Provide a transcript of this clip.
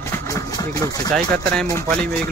एक लोग सिंचाई करते रहे मूंगफली में, एक।